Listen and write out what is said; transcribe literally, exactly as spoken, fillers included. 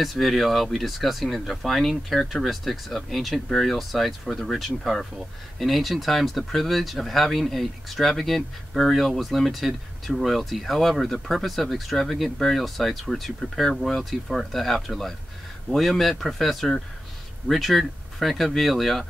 This video I'll be discussing the defining characteristics of ancient burial sites for the rich and powerful. In ancient times, the privilege of having an extravagant burial was limited to royalty. However, the purpose of extravagant burial sites were to prepare royalty for the afterlife. Willamette Professor Richard Francavilla.